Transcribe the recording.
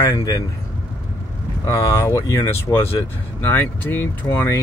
What units was it? 19, 20.